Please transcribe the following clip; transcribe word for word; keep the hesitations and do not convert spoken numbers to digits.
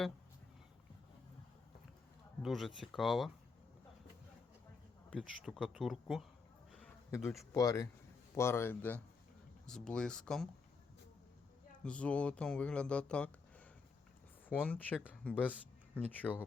Дуже цікава. Під штукатурку. Ідуть в парі. Пара йде з блиском. З золотом виглядає так. Фончик без нічого.